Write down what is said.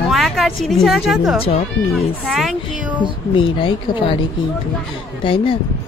ময়াকার চিনি ছাড়া চা তো? চপ নিয়ে এসেছে। Thank you. মেয়েরাই পারে কিন্তু, তাই না?